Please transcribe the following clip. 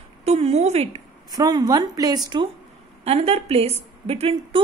To move it from one place to another place between two.